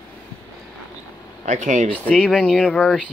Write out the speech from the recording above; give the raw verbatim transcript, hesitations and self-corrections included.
I can't even Steven Universe.